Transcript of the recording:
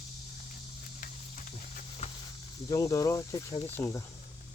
이 정도로 채취하겠습니다.